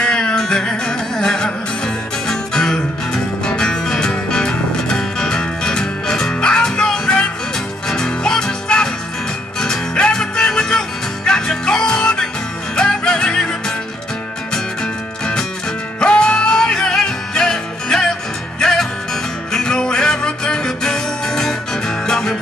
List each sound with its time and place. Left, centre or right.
0.0 s music: centre
16.0 s music: centre